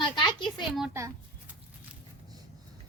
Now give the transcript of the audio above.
મારા કાકી છે મોટા.